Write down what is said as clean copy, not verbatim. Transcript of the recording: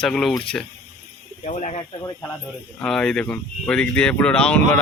বাচ্চাগুলো উঠছে। কেবল এক একটা করে খেলা ধরেছে। হ্যাঁ, এই দেখুন ওই দিক দিয়ে পুরো রাউন্ড বা।